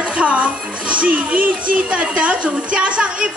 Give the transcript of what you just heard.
桶洗衣机的得主，加上一。